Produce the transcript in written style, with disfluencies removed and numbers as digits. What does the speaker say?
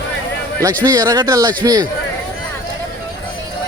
Lakshmi, Erragadda Lakshmi.